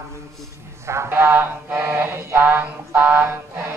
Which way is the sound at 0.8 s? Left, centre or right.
Right.